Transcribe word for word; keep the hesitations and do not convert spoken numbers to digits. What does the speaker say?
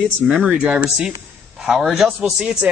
Memory driver seat, power adjustable seats.